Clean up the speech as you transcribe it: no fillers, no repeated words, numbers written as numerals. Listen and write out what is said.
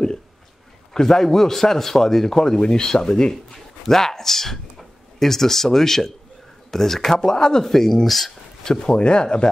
Because they will satisfy the inequality when you sub it in. That is the solution. But there's a couple of other things to point out about.